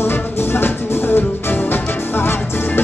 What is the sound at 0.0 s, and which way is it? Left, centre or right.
Music, left.